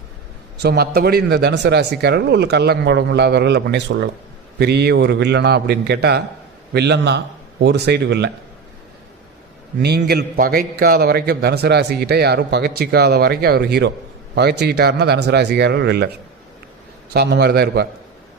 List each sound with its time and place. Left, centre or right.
0.6 s speech: right
9.8 s speech: right
17.2 s speech: right